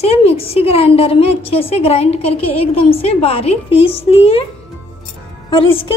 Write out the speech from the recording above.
इसे mixie grinder में अच्छे से ग्राइंड करके एकदम से बारीक पीस लिए। और इसके